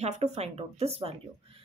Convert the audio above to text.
Have to find out this value.